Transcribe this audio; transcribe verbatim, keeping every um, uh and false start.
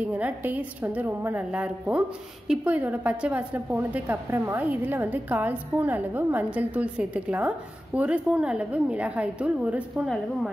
Taste வந்து ரொம்ப நல்லாயிருக்கும். இப்போ இதோட பச்சை வாசனை போனதுக்கு அப்புறமா இதில் வந்து கால் ஸ்பூன் அளவு மஞ்சள் தூள் சேர்த்துக்கலாம். ஒரு ஸ்பூன் அளவு மிளகாய் தூள், ஒரு ஸ்பூன் அளவு.